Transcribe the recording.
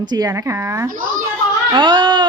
เชียร์นะคะ โอ้